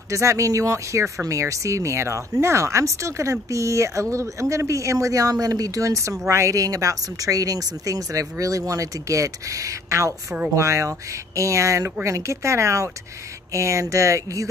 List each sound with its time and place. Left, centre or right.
0.1 s speech: right